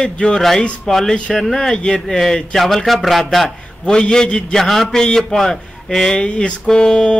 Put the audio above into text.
जो rice polish है ना, ये चावल का बरादा है, वो ये जहाँ पे ये इसको।